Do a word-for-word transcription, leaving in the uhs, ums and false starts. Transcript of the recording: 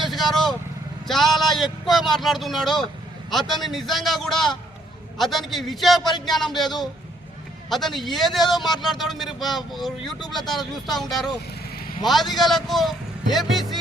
గారు చాలా ఎక్కువ మాట్లాడుతున్నాడు. అతని నిజంగా కూడా అతనికి విషయ పరిజ్ఞానం లేదు. అతను ఏదేదో మాట్లాడతాడు. మీరు ప- యూట్యూబ్లో తను చూస్తూ ఉంటారు. మాదిగలకు ఏబీసీ.